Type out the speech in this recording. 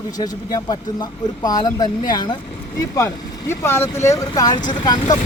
വിശേഷിപ്പിക്കാൻ പറ്റുന്ന ഒരു പാലം തന്നെയാണ് ഈ പാലം. ഈ പാലത്തിലെ ഒരു കാഴ്ച കണ്ടപ്പോൾ.